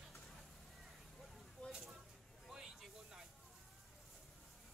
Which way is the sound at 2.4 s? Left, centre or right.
Centre.